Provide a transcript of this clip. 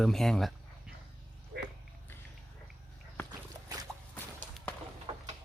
ริ่มแห้งแล้ว